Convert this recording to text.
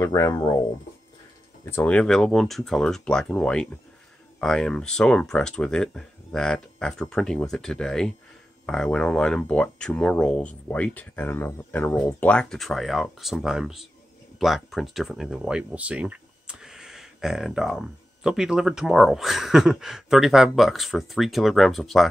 Kilogram roll. It's only available in two colors, black and white. I am so impressed with it that after printing with it today, I went online and bought two more rolls of white and a roll of black to try out. Sometimes black prints differently than white, we'll see. And they'll be delivered tomorrow. 35 bucks for 3 kilograms of plastic.